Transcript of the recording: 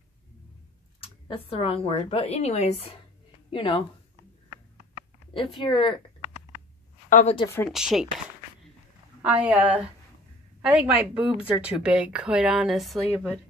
That's the wrong word, but anyways, you know, if you're of a different shape. I think my boobs are too big, quite honestly, but.